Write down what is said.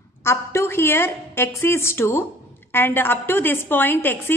Up to here x is 2 and up to this point x